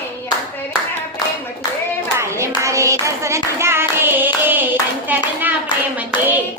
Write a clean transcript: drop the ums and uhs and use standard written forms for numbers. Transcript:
અંતરના પ્રેમથી. વાલે મારે દર્શન દીધા રે અંતરના પ્રેમથી.